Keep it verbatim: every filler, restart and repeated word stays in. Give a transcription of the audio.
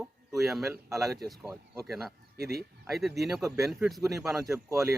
Two ML అలాగే చేసుకోవాలి, ఓకేనా? ఇది అయితే దీని యొక్క బెనిఫిట్స్ గురించి మనం చెప్పుకోవాలి.